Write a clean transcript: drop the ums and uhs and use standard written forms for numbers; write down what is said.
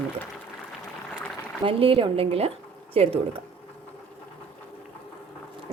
നമുക്ക് മല്ലിയില ഉണ്ടെങ്കിൽ ചേർത്ത് കൊടുക്കാം.